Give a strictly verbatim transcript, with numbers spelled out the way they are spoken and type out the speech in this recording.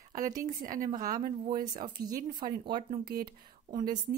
Allerdings in einem Rahmen, wo es auf jeden Fall in Ordnung geht und es nicht